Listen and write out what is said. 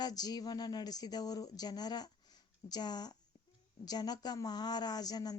ಜೀವನ ನಡೆಸಿದವರು ಜನಕ ಮಹಾರಾಜನಂತೆ.